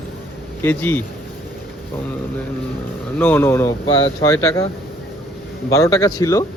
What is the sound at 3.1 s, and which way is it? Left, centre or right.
Speech, centre.